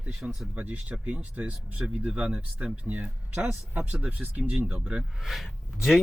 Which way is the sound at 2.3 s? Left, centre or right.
Centre.